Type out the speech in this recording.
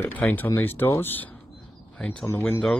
Paint on these doors, paint on the windows.